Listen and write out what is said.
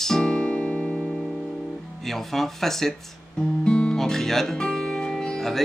Et enfin Fa7 en triade avec